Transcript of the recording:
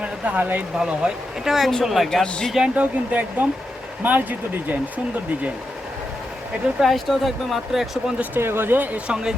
Highlight ভালো হয়, এটাও সুন্দর লাগে। আর 150। ডিজাইনটাও কিন্তু একদম মার্জিত ডিজাইন, সুন্দর ডিজাইন। এটার প্রাইসটাও থাকবে মাত্র 150 টাকা গজে। এর সঙ্গে।